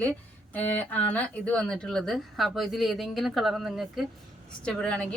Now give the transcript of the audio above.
ആണ് ഇത് വന്നിട്ടുള്ളത്. അപ്പോൾ ഇതിൽ ഏതെങ്കിലും കളർ നിങ്ങൾക്ക് ഇഷ്ടപ്പെടുകയാണെങ്കിൽ.